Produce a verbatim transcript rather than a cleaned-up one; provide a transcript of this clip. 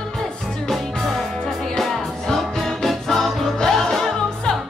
Mystery to, to figure out. Something to talk about. Let's give 'em something.